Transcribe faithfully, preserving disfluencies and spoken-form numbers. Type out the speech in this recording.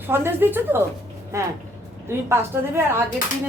সন্দেশ দিচ্ছ তো? হ্যাঁ, তুমি পাঁচটা দেবে। আর আগের দিনে।